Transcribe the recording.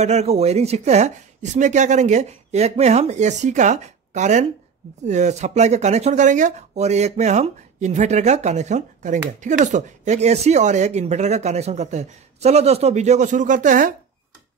Inverter को wiring सीखते हैं। इसमें क्या करेंगे, एक में हम एसी का करंट सप्लाई का कनेक्शन करेंगे और एक में हम इन्वर्टर का कनेक्शन करेंगे। ठीक है दोस्तों, एक एसी और एक इन्वर्टर का कनेक्शन करते हैं। चलो दोस्तों वीडियो को शुरू करते हैं।